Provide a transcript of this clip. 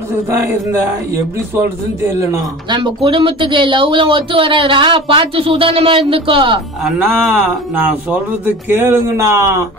தான் இருந்தேன், எப்படி சொல்றதுன்னு தெரியலண்ணா. நம்ம குடும்பத்துக்கு லவ்லாம் ஒத்து வராதா, பார்த்து சுதானமா இருந்துக்கோ. அண்ணா நான் சொல்றது கேளுங்கண்ணா.